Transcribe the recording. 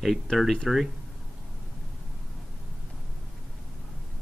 8:33.